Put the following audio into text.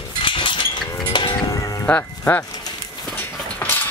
Ha ha.